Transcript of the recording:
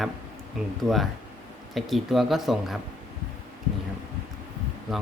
ครับหนึ่งตัว จะกี่ตัวก็ส่งครับ นี่ครับ ลอง